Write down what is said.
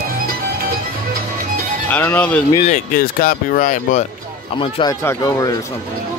I don't know if this music is copyright, but I'm gonna try to talk over it or something.